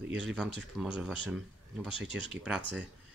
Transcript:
Jeżeli Wam coś pomoże w waszej ciężkiej pracy.